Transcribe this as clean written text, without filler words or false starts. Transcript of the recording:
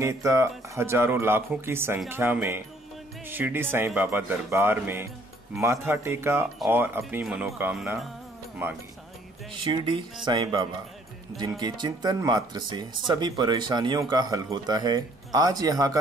नेता हजारों लाखों की संख्या में शिरडी साईं बाबा दरबार में माथा टेका और अपनी मनोकामना मांगी। शिरडी साईं बाबा, जिनके चिंतन मात्र से सभी परेशानियों का हल होता है, आज यहाँ का।